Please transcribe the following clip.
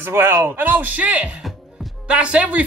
As well. And oh shit, that's everything.